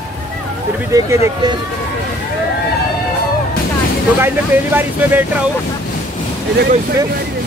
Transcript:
फिर भी देख के देखते हैं। तो गाइस मैं पहली बार इसमें बैठ रहा हूँ, ये देखो इसमें।